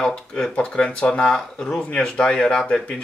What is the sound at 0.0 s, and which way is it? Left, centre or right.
Speech, centre.